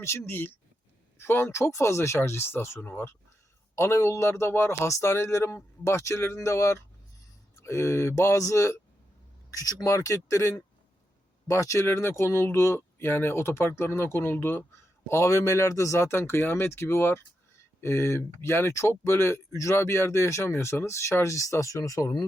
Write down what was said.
için değil. Şu an çok fazla şarj istasyonu var. Ana yollarda var, hastanelerin bahçelerinde var. Bazı küçük marketlerin bahçelerine konuldu. Yani otoparklarına konuldu. AVM'lerde zaten kıyamet gibi var. Yani çok böyle ücra bir yerde yaşamıyorsanız şarj istasyonu sorunu.